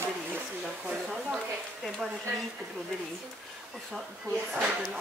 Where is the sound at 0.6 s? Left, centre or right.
Centre.